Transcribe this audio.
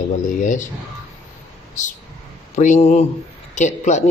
Balik guys. Spring cat plug ni.